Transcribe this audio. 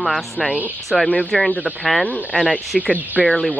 Last night, so I moved her into the pen and she could barely